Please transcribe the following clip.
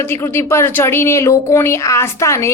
પ્રતિકૃતિ પર ચડીને લોકોની આસ્થાને.